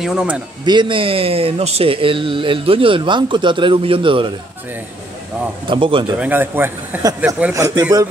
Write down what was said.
Ni uno menos. Viene, no sé, el dueño del banco te va a traer $1 millón. Sí. No. Tampoco entra. Que venga después. Después del partido.